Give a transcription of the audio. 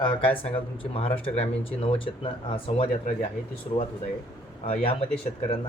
काय सांगाल, तुमची महाराष्ट्र ग्रामीणची नवचेतना संवाद यात्रा जी आहे ती सुरुवात होत आहे. यामध्ये शेतकऱ्यांना.